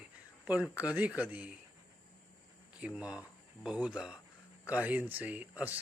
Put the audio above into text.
पण कधीकधी किंवा बहुधा काहींचे असे.